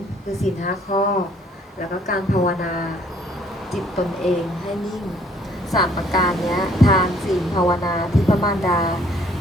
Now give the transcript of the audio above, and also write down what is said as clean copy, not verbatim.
คือศีลห้าข้อ แล้วก็การภาวนา จิตตนเองให้นิ่งสามประการเนี้ย ทานศีลภาวนาที่พระมารดา